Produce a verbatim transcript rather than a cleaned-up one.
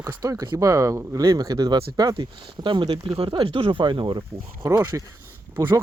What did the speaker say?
Стойка, хіба леміх іде двадцять п'ятий, то там іде підгортач, дуже файний пух. Хороший пужок.